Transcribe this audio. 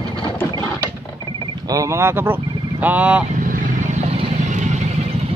Oh, mga kabro.